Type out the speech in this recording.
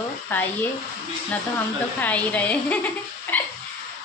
खाइए ना, तो हम तो खा ही रहे हैं।